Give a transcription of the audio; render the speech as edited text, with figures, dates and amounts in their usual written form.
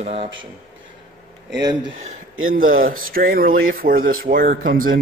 An option. And in the strain relief where this wire comes in.